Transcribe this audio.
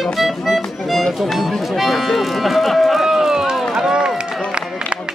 Relations publiques sont.